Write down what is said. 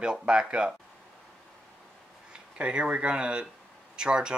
Built back up. Okay, here we're going to charge